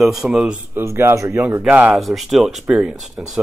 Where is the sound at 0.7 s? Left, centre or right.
Right.